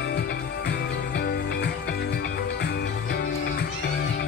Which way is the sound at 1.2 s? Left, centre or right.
Left.